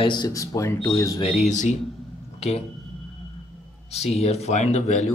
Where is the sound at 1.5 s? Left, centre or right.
Left.